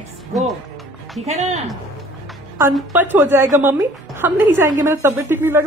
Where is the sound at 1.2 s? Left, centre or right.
Right.